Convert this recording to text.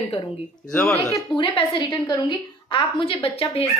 करूंगी, पूरे के पूरे पैसे रिटर्न करूंगी। आप मुझे बच्चा भेज।